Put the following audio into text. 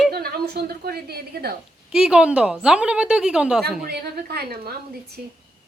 আমু সুন্দর করে দিয়ে এদিকে দাও। কি গন্ধ জামুনের মধ্যেও কি গন্ধ আছে? জাম্বুরা এভাবে খায় না মা, আমু দিচ্ছি।